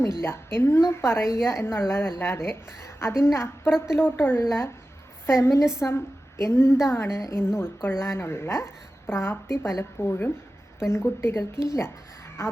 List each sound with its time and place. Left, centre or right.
0.2 s a woman's voice: left